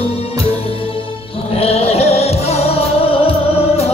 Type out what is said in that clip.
내가.